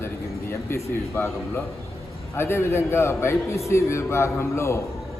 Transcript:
జరిగింది ఎంపీసీ విభాగంలో. అదేవిధంగా బైపీసీ విభాగంలో.